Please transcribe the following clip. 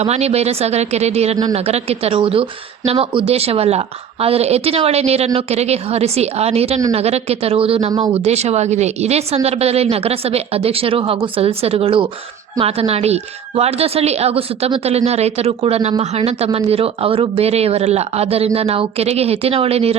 ಅಮಾನಿ ಭೈರಸಾಗರ ಕೆರೆ ನೀರನ್ನು ನಗರಕ್ಕೆ ತರುವುದು ನಮ್ಮ ಉದ್ದೇಶವಲ್ಲ. ಆದರೆ ಎತ್ತಿನಹೊಳೆ ನೀರನ್ನು ಕೆರೆಗೆ ಹರಿಸಿ ಆ ನೀರನ್ನು ನಗರಕ್ಕೆ ತರುವುದು ನಮ್ಮ ಉದ್ದೇಶವಾಗಿದೆ. ಇದೇ ಸಂದರ್ಭದಲ್ಲಿ ನಗರಸಭೆ ಅಧ್ಯಕ್ಷರು ಹಾಗೂ ಸದಸ್ಯರುಗಳು ಮಾತನಾಡಿ, ವಾಡ್ದೋಸಳ್ಳಿ ಹಾಗೂ ಸುತ್ತಮುತ್ತಲಿನ ರೈತರು ಕೂಡ ನಮ್ಮ ಅಣ್ಣ ತಮ್ಮಂದಿರು, ಅವರು ಬೇರೆಯವರಲ್ಲ. ಆದ್ದರಿಂದ ನಾವು ಕೆರೆಗೆ ಎತ್ತಿನಹೊಳೆ ನೀರನ್ನು.